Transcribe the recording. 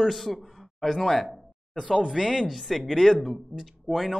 Mas não é. O pessoal vende segredo, Bitcoin não.